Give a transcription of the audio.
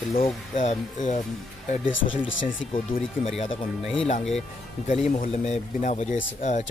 लोग social distancing को, दूरी की मर्यादा को नहीं लांगे, गली मोहल्ले में बिना वजह।